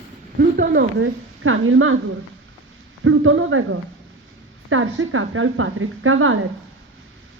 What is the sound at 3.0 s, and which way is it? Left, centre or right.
A woman's voice, right.